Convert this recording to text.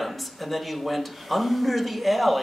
And then you went under the alley.